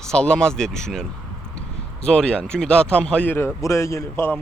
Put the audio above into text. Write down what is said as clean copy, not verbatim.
Sallamaz diye düşünüyorum. Zor yani. Çünkü daha tam hayırı buraya geliyor falan.